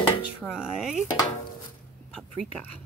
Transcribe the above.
Try paprika.